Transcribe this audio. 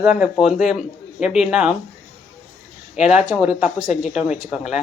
அதுதாங்க இப்போ வந்து எப்படின்னா, ஏதாச்சும் ஒரு தப்பு செஞ்சிட்டோம்னு வச்சுக்கோங்களேன்.